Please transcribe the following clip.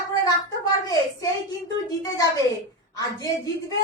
করে রাখতে পারবে সেই কিন্তু জিতে যাবে, আর যে জিতবে।